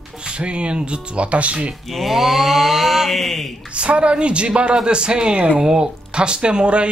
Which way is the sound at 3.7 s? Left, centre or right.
Right.